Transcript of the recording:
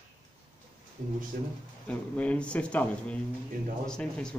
In which siman? We're in Sif Dalet. We're in the same place.